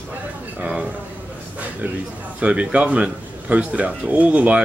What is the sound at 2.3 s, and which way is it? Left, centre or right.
A man's voice, centre.